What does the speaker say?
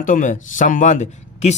में संबंध किस।